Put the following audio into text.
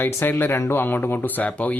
Right സൈഡിലെ രണ്ടും അങ്ങോട്ടും ഇങ്ങോട്ടും സ്വാപ്പ് ആവും.